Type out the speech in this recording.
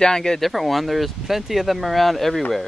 Down and get a different one. There's plenty of them around everywhere.